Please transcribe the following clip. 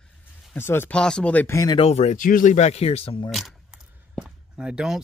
And so it's possible they painted over it. It's usually back here somewhere. And I don't